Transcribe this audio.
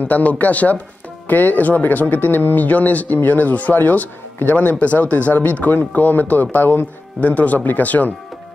Cash App, que es una aplicación que tiene millones y millones de usuarios que ya van a empezar a utilizar Bitcoin como método de pago dentro de su aplicación.